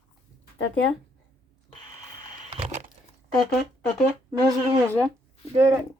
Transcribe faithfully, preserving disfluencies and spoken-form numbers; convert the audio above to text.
Tatia. Tato, tato, może, może. Biorę.